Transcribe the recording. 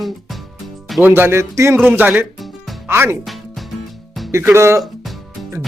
दोन झाले, तीन रूम झाले आणि इकडं.